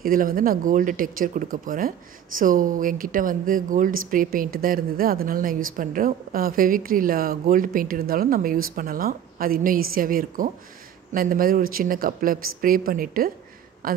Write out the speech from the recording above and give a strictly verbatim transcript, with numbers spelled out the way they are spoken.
இதில் வந்து நான் கோல்டு டெக்ஸ்சர் கொடுக்க போகிறேன். ஸோ என்கிட்ட வந்து gold spray paint தான் இருந்தது, அதனால் நான் யூஸ் பண்ணுறேன். ஃபெவிக்ரில் கோல்டு பெயிண்ட் இருந்தாலும் நம்ம யூஸ் பண்ணலாம், அது இன்னும் ஈஸியாகவே இருக்கும். நான் இந்த மாதிரி ஒரு சின்ன கப்பில் ஸ்ப்ரே பண்ணிவிட்டு.